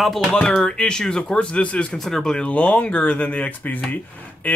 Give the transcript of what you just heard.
Couple of other issues, of course. This is considerably longer than the XBZ.